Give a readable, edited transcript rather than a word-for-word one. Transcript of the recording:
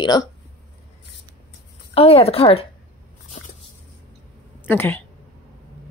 Oh yeah, the card. Okay.